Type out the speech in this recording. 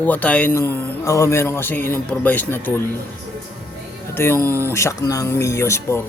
Kuha tayo ng, ako meron kasing in-improvise na tool. Ito yung shock ng Mio Sport.